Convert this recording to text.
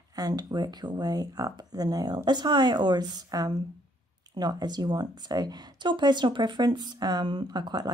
and work your way up the nail as high or as not as you want. So it's all personal preference. I quite like